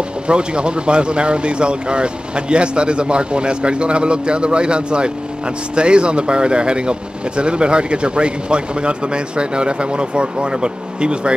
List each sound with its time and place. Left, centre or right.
0.3 s speech: right